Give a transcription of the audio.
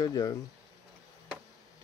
Dyan.